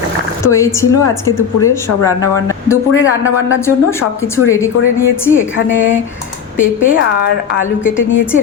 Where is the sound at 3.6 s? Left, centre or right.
Centre.